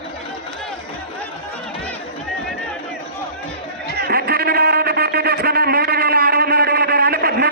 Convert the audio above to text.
18వ round పూర్తి చేసుకున్న 3600 అడుగుల దూరాన్ని 13.